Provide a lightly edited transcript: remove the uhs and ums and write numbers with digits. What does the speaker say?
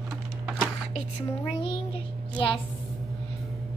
It's morning? Yes.